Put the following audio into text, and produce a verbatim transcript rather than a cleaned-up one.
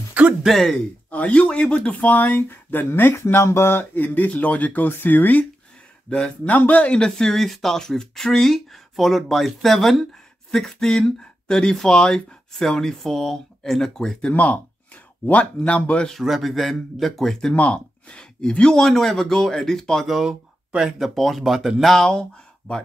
Good day! Are you able to find the next number in this logical series? The number in the series starts with three, followed by seven, sixteen, thirty-five, seventy-four, and a question mark. What numbers represent the question mark? If you want to have a go at this puzzle, press the pause button now. But